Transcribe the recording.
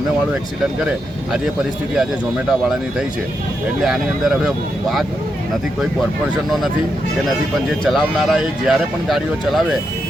સામેવાળો એક્સિડન્ટ કરે. આજે પરિસ્થિતિ આજે ઝોમેટાવાળાની થઈ છે. એટલે આની અંદર હવે વાંક નથી કોઈ કોર્પોરેશનનો નથી કે નથી, પણ જે ચલાવનારા એ જ્યારે પણ ગાડીઓ ચલાવે.